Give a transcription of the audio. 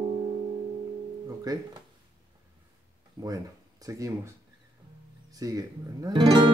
Ok. Bueno, seguimos. Sigue.